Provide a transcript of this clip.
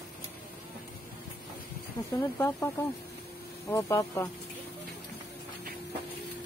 Masunod papa ka. Oh, papa.